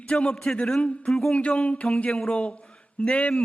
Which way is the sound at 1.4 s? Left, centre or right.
Left.